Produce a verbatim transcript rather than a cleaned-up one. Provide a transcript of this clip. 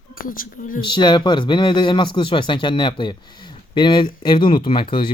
Kılıç yapabiliriz. Bir şeyler yaparız. Benim evde elmas kılıç var. Sen kendine yap dayı. Benim ev- evde unuttum ben kılıcı.